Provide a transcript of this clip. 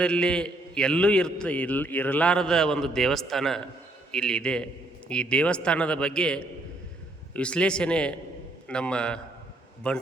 ಎಲ್ಲೂ ಇರಲಾರದ ಒಂದು ದೇವಸ್ಥಾನ ಇಲ್ಲಿದೆ. ಈ ದೇವಸ್ಥಾನದ ಬಗ್ಗೆ ವಿಶ್ಲೇಷಣೆ ನಮ್ಮ.